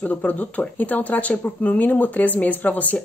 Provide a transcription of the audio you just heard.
Do produtor. Então trate aí por no mínimo 3 meses para você.